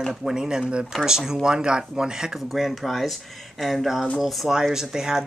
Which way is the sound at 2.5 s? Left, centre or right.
Centre.